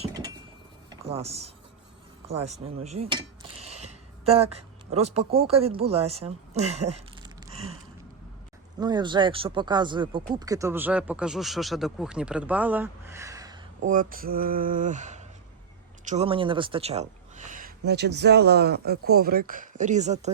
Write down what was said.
Клас. Класні ножі. Так, розпаковка відбулася. Ну і вже, якщо показую покупки, то вже покажу, що ще до кухні придбала. От, чого мені не вистачало. Значить, взяла коврик різати.